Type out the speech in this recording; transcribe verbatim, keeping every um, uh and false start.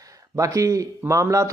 باقی معاملہ۔